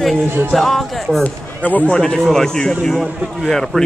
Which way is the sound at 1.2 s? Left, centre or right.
Left.